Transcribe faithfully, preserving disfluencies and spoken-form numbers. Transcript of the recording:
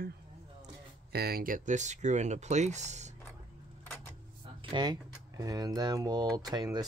And get this screw into place. Okay, and then we'll tighten this.